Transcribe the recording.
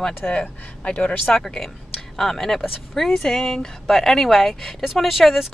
Went to my daughter's soccer game, and it was freezing. But anyway, just want to share this.